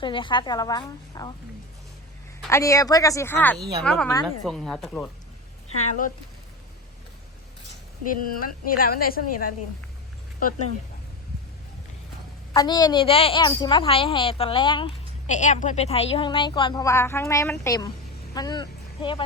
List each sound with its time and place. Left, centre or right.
0.0 s a woman's voice: centre
2.5 s a woman's voice: centre
8.0 s speech: left
12.5 s a woman's voice: centre